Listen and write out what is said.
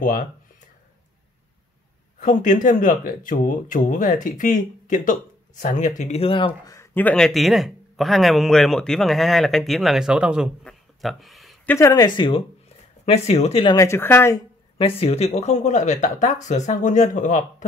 Của không tiến thêm được, chủ về thị phi, kiện tụng, sản nghiệp thì bị hư hao. Như vậy ngày Tý này có hai ngày mùng 10 là Mậu Tý và ngày 22 là Canh Tý, là ngày xấu tao dùng. Đó. Tiếp theo là ngày Sửu. Ngày Sửu thì là ngày trực khai. Ngày Sửu thì cũng không có lợi về tạo tác, sửa sang hôn nhân, hội họp.